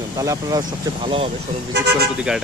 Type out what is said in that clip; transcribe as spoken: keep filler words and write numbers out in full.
তাহলে আপনারা সবচেয়ে ভালো হবে শোরুম ভিজিট করে যদি গাড়িটা।